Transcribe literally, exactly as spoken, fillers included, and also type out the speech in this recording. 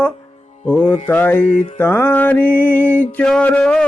ও তাই তারি চরণ।